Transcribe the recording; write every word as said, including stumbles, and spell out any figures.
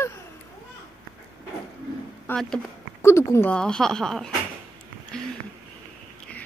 हाँ तो कूदूंगा। हाँ हाँ।